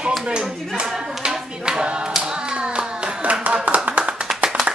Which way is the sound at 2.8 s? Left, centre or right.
Right.